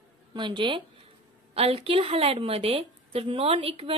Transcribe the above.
म्हणजे अल्किल हलाइडमध्ये जर non equal.